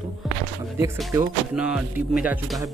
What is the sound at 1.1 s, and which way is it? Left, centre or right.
Music, centre.